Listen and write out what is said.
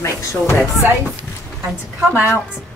Make sure they're safe and to come out.